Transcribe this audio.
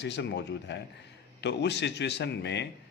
मौजूद है, तो उस सिचुएशन में।